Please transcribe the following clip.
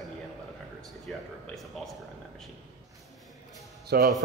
and 1100s if you have to replace a ball screw on that machine. So.